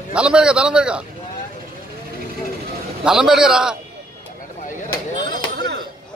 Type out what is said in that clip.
దండం పెట్టుగా, దండం పెట్టుగా, దండం పెట్టుగారా.